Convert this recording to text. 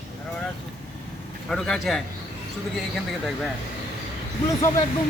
আর ওরা একটু কাছে আয়, শুধু কি এইখান থেকে দেখবে? হ্যাঁ। এগুলো সব একদম।